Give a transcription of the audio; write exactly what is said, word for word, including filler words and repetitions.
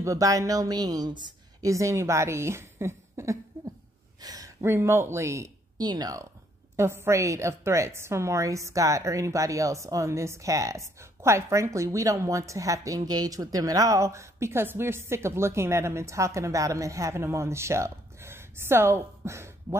But by no means is anybody remotely, you know, afraid of threats from Maurice Scott or anybody else on this cast. Quite frankly, we don't want to have to engage with them at all because we're sick of looking at them and talking about them and having them on the show. So